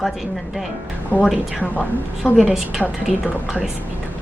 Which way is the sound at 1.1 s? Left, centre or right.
Right.